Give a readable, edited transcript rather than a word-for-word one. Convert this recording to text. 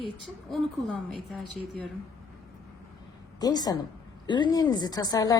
için onu kullanmayı tercih ediyorum. Deniz Hanım, ürünlerinizi tasarlarken